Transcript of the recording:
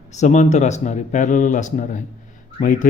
समांतर असणार आहे, पॅरलल असणार आहे. मग इथे.